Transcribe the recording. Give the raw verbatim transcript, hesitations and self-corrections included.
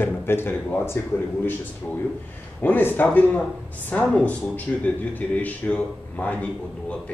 Petlja regulacije koja reguliše struju. Ona je stabilna samo u slučaju da je duty ratio manji od nula zarez pet.